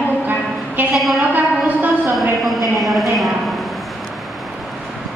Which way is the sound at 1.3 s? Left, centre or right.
Right.